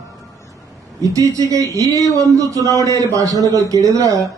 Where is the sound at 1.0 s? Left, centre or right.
Right.